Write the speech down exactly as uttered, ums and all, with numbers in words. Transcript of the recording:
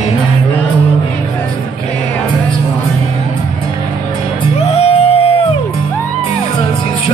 I go because of K R S One. Because he's